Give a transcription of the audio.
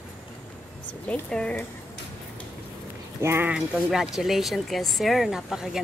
See you later. Yan, congratulations kay sir. Napakaganda.